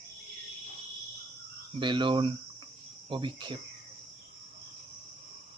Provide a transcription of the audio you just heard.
বেলন অভিক্ষেপ।